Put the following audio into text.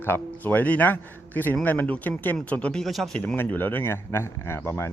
ครับ สวยดีนะ คือสีน้ำเงินมันดูเข้มๆ ส่วนตัวพี่ก็ชอบสีน้ำเงินอยู่แล้วด้วยไงนะประมาณ